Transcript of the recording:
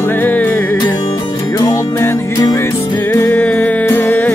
The old man here is dead.